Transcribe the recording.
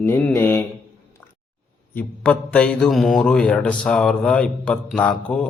ನಿನ್ನೆ 25-3-2024.